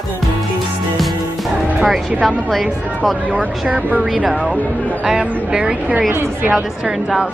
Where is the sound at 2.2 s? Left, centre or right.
Centre.